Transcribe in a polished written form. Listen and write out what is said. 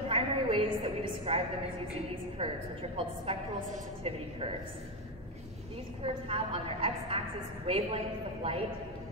Primary ways that we describe them is using these curves, which are called spectral sensitivity curves. These curves have on their x-axis wavelength of light.